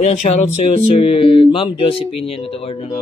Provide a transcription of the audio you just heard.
Ayan, shoutout sa iyo, Sir Ma'am Josephine yan. Ito order na.